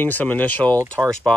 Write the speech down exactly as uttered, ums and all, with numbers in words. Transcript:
Some initial tar spots.